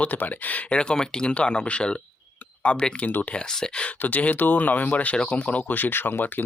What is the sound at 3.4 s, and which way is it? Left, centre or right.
Speech, centre.